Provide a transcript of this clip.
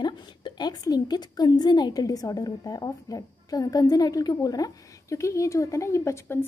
ना। तो x linkage congenital disorder होता है of blood. Congenital क्यों बोल रहे हैं? क्योंकि ये जो होता है ना, ये बचपन से।